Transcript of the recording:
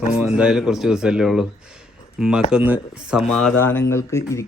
അപ്പോൾ എന്തായാലും കുറച്ച് ദിവസമല്ലേ ഉള്ളൂ. ഉമ്മാക്കൊന്ന് സമാധാനങ്ങൾക്ക്.